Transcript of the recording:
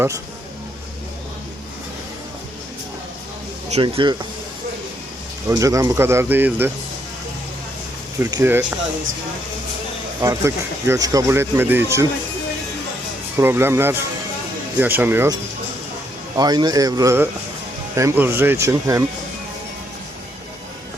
Çünkü önceden bu kadar değildi. Türkiye artık göç kabul etmediği için problemler yaşanıyor. Aynı evrağı hem ırca için hem